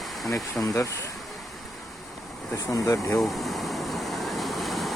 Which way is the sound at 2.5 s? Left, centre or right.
Left.